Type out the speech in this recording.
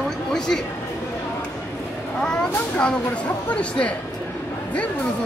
美味しい。なんかこれさっぱりして、全部のそ